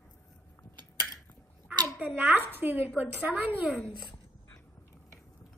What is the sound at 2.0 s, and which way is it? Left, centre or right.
A woman's voice, right.